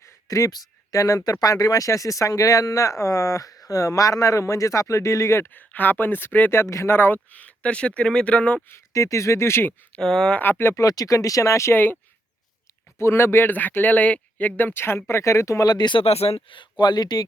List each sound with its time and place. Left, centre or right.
0.0 s speech: left
5.5 s speech: left
8.9 s speech: left
10.0 s speech: centre
10.3 s speech: left
10.8 s speech: left
13.0 s speech: left
15.6 s speech: left